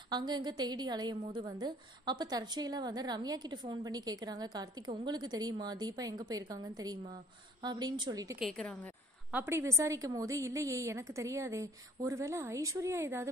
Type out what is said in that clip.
அங்கங்கே தேடி அலையும் போது வந்து அப்போ தற்செயலாக வந்து ரம்யா கிட்ட ஃபோன் பண்ணி கேட்குறாங்க கார்த்திக், உங்களுக்கு தெரியுமா தீபா எங்கே போயிருக்காங்கன்னு தெரியுமா அப்படின்னு சொல்லிட்டு கேட்குறாங்க. அப்படி விசாரிக்கும் போது இல்லையே எனக்கு தெரியாதே, ஒருவேளை ஐஸ்வர்யா ஏதாவது